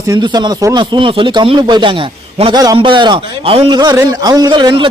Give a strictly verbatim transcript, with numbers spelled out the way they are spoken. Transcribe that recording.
இந்துஸ்தான் அந்த சொல்ல சூழ்நிலை சொல்லி கம்முன்னு போயிட்டாங்க. உனக்காவது ஐம்பதாயிரம், அவங்களுக்கு ரெண்டு அவங்களுக்கு ரெண்டு.